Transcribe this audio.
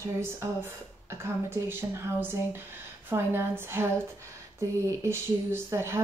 Matters of accommodation, housing, finance, health, the issues that have